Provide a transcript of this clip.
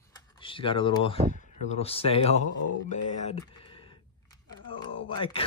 She's got her little sail. Oh man. Oh my